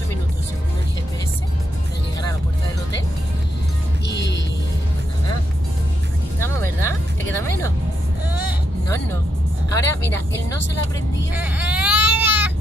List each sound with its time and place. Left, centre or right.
4.1 s music: left
6.5 s music: centre
8.3 s vehicle: centre
9.7 s vehicle: centre
11.3 s baby cry: centre